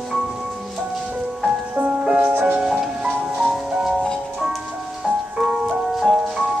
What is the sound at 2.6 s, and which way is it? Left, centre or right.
Music, centre.